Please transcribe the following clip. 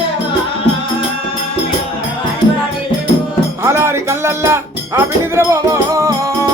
అలారి కళ్ళల్లా ఆ నిద్రపోవో.